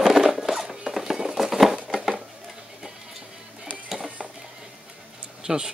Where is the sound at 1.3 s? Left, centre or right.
Centre.